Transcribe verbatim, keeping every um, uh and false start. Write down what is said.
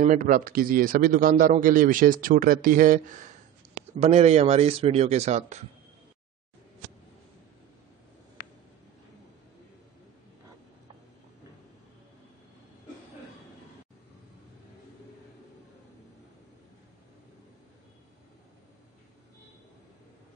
प्राप्त कीजिए। सभी दुकानदारों के लिए विशेष छूट रहती है। बने रहिए हमारी इस वीडियो के साथ।